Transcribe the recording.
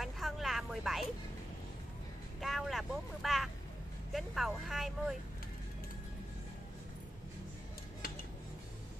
Hoành thân là 17, cao là 43, kính bầu 20.